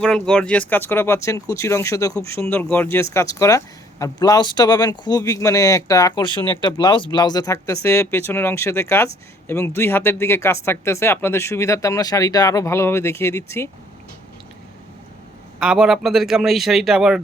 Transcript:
Overall gorgeous কাজ করা পাচ্ছেন। কুচির অংশতে খুব সুন্দর গর্জিয়াস কাজ করা। আর ব্লাউজটা পাবেন খুবই মানে একটা আকর্ষণীয় একটা ব্লাউজ। ব্লাউজে থাকতেছে পেছনের অংশেতে কাজ এবং দুই হাতের দিকে কাজ থাকতেছে। আপনাদের সুবিধার্থে আমরা শাড়িটা আরও ভালোভাবে দেখিয়ে দিচ্ছি। আবার আপনাদেরকে আমরা এই শাড়িটা আবার।